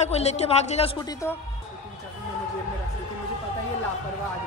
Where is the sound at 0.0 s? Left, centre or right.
Centre.